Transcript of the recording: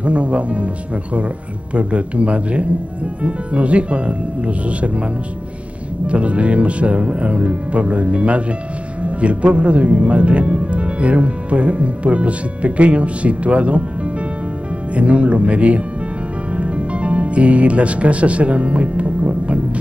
No, vámonos mejor al pueblo de tu madre, nos dijo a los dos hermanos. Entonces nos vinimos al pueblo de mi madre, y el pueblo de mi madre era un pueblo pequeño situado en un lomerío, y las casas eran muy poco, bueno,